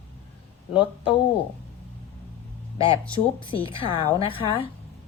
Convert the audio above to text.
รถตู้ แบบชุบสีขาวนะคะ